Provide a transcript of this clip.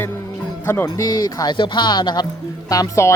เป็นถนนที่ขายเสื้อผ้านะครับ ตามซอย